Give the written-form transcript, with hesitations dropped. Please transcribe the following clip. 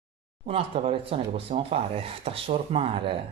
Un'altra variazione che possiamo fare è trasformare.